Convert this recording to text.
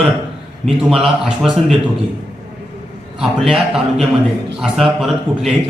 परत मी तुम्हाला आश्वासन देतो की आपल्या तालुक्यामध्ये असा परत कुठल्याही.